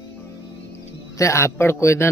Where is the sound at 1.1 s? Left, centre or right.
Left.